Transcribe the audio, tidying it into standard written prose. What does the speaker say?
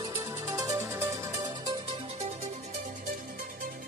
(no speech)